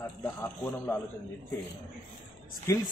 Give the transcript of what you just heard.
ఆ కోణంలో ఆలోచన చేసి చేయండి. స్కిల్స్.